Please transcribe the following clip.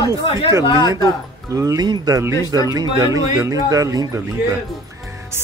Como fica lindo, linda, linda, linda, linda, linda, linda, linda.